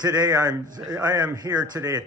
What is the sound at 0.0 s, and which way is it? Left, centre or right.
Speech, centre.